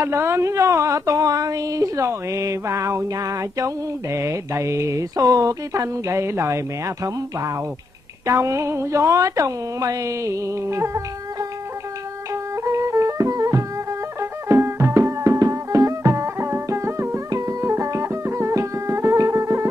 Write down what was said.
Lớn gió to rồi vào nhà trống để đầy xô cái thân gầy lời mẹ thấm vào trong gió trong mây.